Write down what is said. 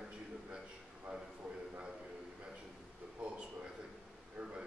Energy that Mitch provided for you tonight. You mentioned the post, but I think everybody